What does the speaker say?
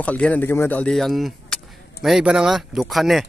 Kal·gen, indakemina da·alde ian mai iba nanga dokan ne.